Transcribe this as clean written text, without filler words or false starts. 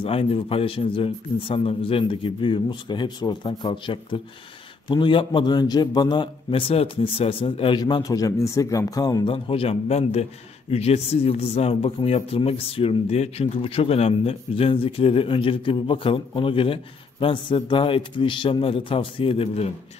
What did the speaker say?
Aynı evi paylaşan insanların üzerindeki büyü, muska hepsi ortadan kalkacaktır. Bunu yapmadan önce bana mesaj atın isterseniz Ercüment Hocam Instagram kanalından, hocam ben de ücretsiz yıldızname bakımı yaptırmak istiyorum diye. Çünkü bu çok önemli. Üzerinizdekilere öncelikle bir bakalım. Ona göre ben size daha etkili işlemler de tavsiye edebilirim.